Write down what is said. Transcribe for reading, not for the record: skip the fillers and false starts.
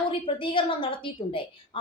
പ്രതികരണം നടത്തിയിട്ടുണ്ട്.